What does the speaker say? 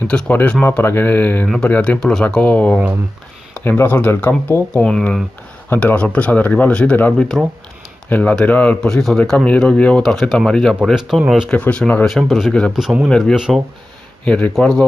Entonces Quaresma, para que no perdiera tiempo, lo sacó en brazos del campo ante la sorpresa de rivales y del árbitro. El lateral pues hizo de camillero y vio tarjeta amarilla por esto. No es que fuese una agresión, pero sí que se puso muy nervioso. Y Ricardo